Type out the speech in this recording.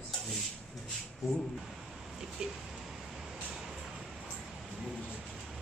Épée.